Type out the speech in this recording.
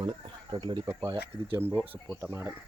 Red lady പപ്പായ. ഇത് jumbo സപ്പോട്ട നാടൻ.